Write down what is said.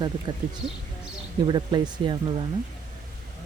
അത് കത്തിച്ച് ഇവിടെ പ്ലേസ് ചെയ്യാവുന്നതാണ്.